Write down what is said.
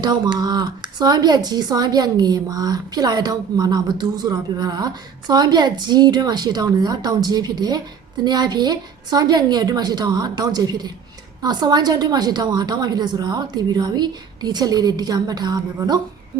ထောင့်မှာစက်ဝိုင်းပြတ်ကြီးစက်ဝိုင်းပြတ်ငယ်မှာဖြစ်လာတဲ့ထောင့်ပမာဏမတူဆိုတော့ပြောပြတာ။စက်ဝိုင်းပြတ်ကြီးအတွင်းမှာရှိထောင့်တွေကထောင့်ကျဉ်းဖြစ်တယ်။တနည်းအားဖြင့်စက်ဝိုင်းပြတ်ငယ်အတွင်းမှာရှိထောင့်ကထောင့်ကျယ်ဖြစ်တယ်။နောက်စက်ဝိုင်းခြမ်းအတွင်းမှာရှိထောင့်ကထောင့်မှန်ဖြစ်တယ်ဆိုတော့သိပြီးတော့ပြီ။ဒီချက်လေးတွေဒီကမှတ်ထားရမယ်ပေါ့နော်။